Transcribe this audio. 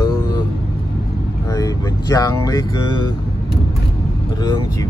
ហើយបញ្ចាំងនេះគឺរឿងជី